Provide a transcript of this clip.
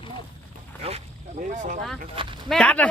เอา หนึ่ง สอง จัดนะ